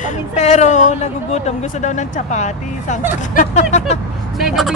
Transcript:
Pero nagugutom, gusto daw ng chapati. Mega.